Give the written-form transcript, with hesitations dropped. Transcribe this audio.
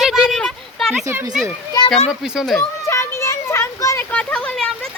পিছে পিছে ক্যামেরা পিছনে। করে কথা বলে আমরা।